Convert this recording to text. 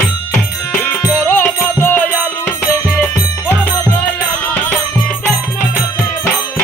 তুই পরম দয়ালু জেনে, পরম দয়ালু জেনে, দেখ না কাছে ভালো।